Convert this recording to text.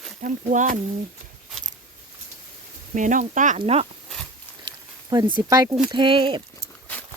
ทั้งผัวอัน แม่น้องต้านเนาะ เพิ่นสิไปกรุงเทพ